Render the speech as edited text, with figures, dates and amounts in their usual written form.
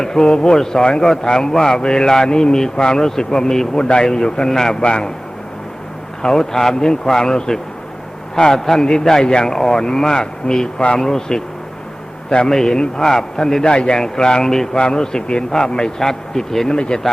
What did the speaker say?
ครูผู้สอนก็ถามว่าเวลานี้มีความรู้สึกว่ามีผู้ใดอยู่ข้างหน้าบ้าง เขาถามถึงความรู้สึก ถ้าท่านที่ได้อย่างอ่อนมากมีความรู้สึก แต่ไม่เห็นภาพท่านที่ได้อย่างกลางมีความรู้สึกเห็นภาพไม่ชัดจิตเห็นไม่ใช่ตา